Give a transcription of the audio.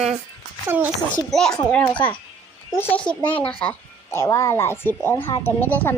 อันนี้คือคลิปแรกของเราค่ะ ไม่ใช่คลิปแรกนะคะ แต่ว่าหลายคลิปแล้วค่ะแต่ไม่ได้ทำ